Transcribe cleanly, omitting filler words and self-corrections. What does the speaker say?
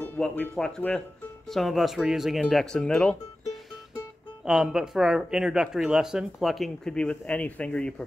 What we plucked with. Some of us were using index and middle. But for our introductory lesson, plucking could be with any finger you prefer.